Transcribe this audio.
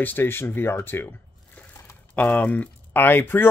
PlayStation VR2. I